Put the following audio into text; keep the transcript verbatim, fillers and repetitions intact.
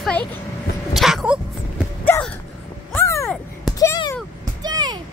Fight. Tackle. One, two, three.